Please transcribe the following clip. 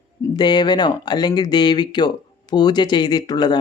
ദേവനോ അല്ലെങ്കിൽ ദേവിക്കോ പൂജ ചെയ്തിട്ടുള്ളതാണ്.